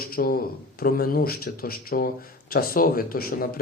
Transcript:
Що проминуще, то, що часове, то, що, наприклад,